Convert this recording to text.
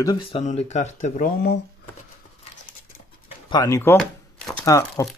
Dove stanno le carte promo? Panico. Ah, ok.